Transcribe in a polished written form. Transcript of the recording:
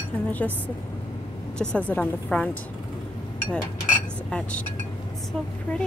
And it just says it on the front, but it's etched. It's so pretty.